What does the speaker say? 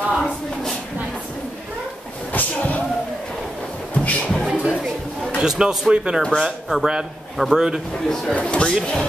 Just no sweeping her, Brett, or Brad, or Brood. Breed.